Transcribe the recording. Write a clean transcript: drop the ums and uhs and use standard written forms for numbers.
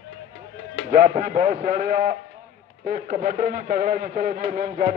جاپھی بہت سیانے آ، ایہہ کبڈر وی تگڑا جی۔ چلو جی، امین جٹ۔